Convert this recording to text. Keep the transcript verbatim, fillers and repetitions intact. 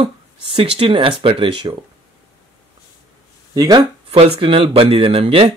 Sixteen aspect ratio. ಈಗ full screen ಅಲ್ಲಿ ಬಂದಿದೆ ನಮಗೆ.